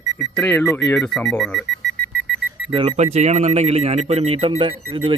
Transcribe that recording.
ഇത്രയേ ഉള്ളൂ ഈ ഒരു സംഭവങ്ങൾ. ഇത് എളുപ്പം ചെയ്യണമെന്നുണ്ടെങ്കിൽ ഞാനിപ്പോൾ ഒരു മീറ്ററിന്റെ ഇത്.